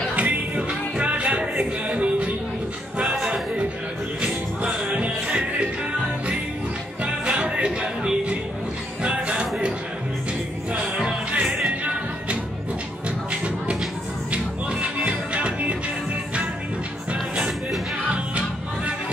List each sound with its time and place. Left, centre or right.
0.1 s music: right
3.0 s a sound: centre
4.2 s music: right
7.1 s music: right
9.0 s a sound: right
10.7 s music: right
14.3 s music: right
18.0 s music: right